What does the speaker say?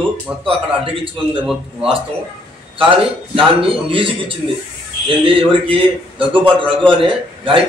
మొత్తం అక్కడ అడ్డగించుకుంది వాస్తవం. కానీ దాన్ని లీజుకి ఇచ్చింది ఏంది ఎవరికి? దగ్గుబాటి రఘు అనే బ్యాంక్.